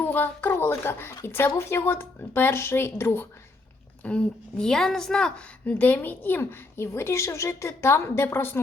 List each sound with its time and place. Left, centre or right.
0.0 s a woman's voice: left
4.0 s a woman's voice: centre
5.6 s a woman's voice: centre